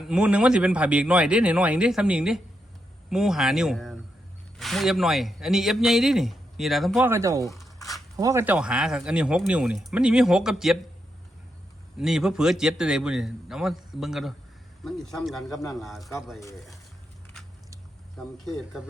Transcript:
หมู่หนึ่งมันสิเป็นผ้าเบรกน้อยเด้น้อยๆเองเด้ซ้ำนี่เองเด้ หมู่หานิ้ว แม่น หมู่เอฟน้อยอันนี้เอฟใหญ่เด้นี่นี่แหละท่านพ่อเขาเจ้าหาครับอันนี้6 นิ้วนี่มันนี่มี6กับ7นี่เผื่อๆ7ได้บ่นี่เอามาเบิ่งกันดู มันสิซ้ำกันกับนั่นล่ะกับไอ้ ซ้ำเคสกับ